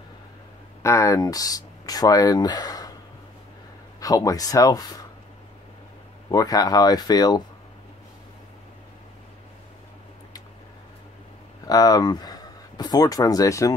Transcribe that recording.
and try and help myself work out how I feel. Before transition,